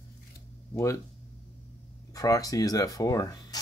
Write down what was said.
What proxy is that for?